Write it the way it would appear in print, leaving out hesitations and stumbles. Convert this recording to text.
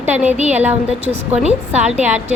అనేది ఎలా ఉందో చూసుకొని సాల్ట్ యాడ్.